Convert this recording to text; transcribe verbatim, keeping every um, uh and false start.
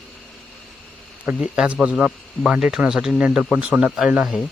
अगदी याच बाजूला भांडे ठेवण्यासाठी नेंडल पण सोडण्यात आलेलं आहे.